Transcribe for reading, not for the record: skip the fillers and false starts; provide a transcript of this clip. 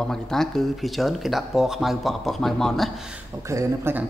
Makita គឺភាគច្រើនគេដាក់ពណ៌ខ្មៅពណ៌ខ្មៅមកណា។ OK នៅផ្នែកខាង